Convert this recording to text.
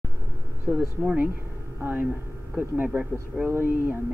So this morning, I'm cooking my breakfast early. I'm